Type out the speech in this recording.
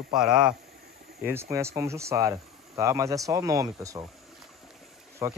Pará, eles conhecem como Jussara, tá? Mas é só o nome, pessoal. Só que